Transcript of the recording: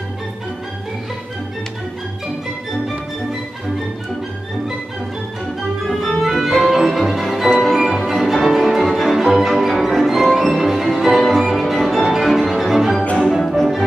(no speech)